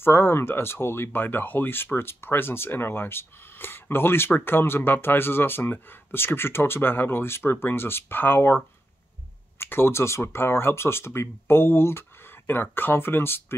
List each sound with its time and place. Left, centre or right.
0.0 s speech: left
9.6 s speech: left